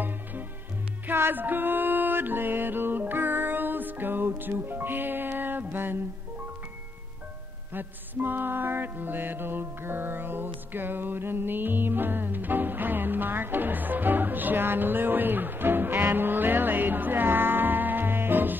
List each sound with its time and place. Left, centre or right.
1.0 s music: right
7.7 s music: right